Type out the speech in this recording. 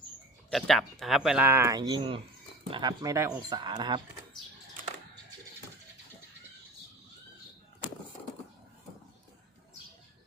จะจับนะครับ เวลายิงนะครับ ไม่ได้องศานะครับ